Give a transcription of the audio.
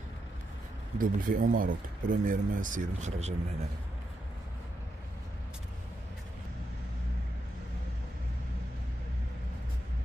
Double V au Maroc، première main السيد مخرجها من هنايا.